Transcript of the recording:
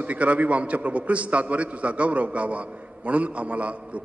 स्तुती करावी व आमच्या प्रभू ख्रिस्ताद्वारे तुझा गौरव गावा म्हणून आम्हाला कृपा.